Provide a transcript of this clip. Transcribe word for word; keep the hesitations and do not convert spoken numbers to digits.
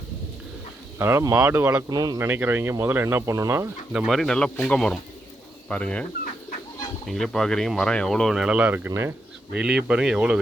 அதனால் மாடு வளர்க்கணும்னு நினைக்கிறவங்க முதல்ல என்ன பண்ணணும்னா, இந்த மாதிரி நல்லா புங்க மரம் பாருங்கள். நீங்களே பார்க்குறீங்க மரம் எவ்வளோ நிழலாக இருக்குன்னு. வெளியே பாருங்கள் எவ்வளோ.